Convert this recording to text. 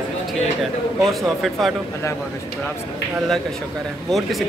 ठीक है, और सुनाओ, फिट फाट हो? अल्लाह का शुक्र, आप सुनाओ। अल्लाह का शुक्र है। वोट किसे?